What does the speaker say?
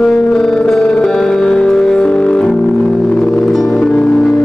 (no speech)